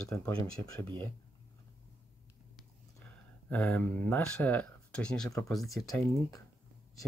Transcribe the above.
Że ten poziom się przebije. Nasze wcześniejsze propozycje Chainlink.